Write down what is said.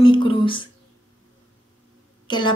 Mi cruz. Que la